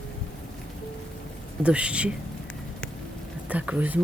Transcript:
Дощі. Так візьму.